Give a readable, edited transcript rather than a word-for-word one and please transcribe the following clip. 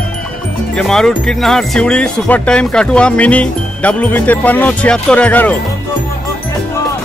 যে Marut Kirnahar Suri super time Katwa mini WB 53 76 11।